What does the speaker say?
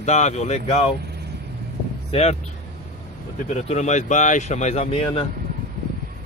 Agradável, legal, certo? Uma temperatura mais baixa, mais amena.